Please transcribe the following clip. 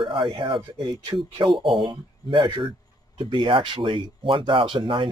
I have a 2 kiloohm measured to be actually 1,900.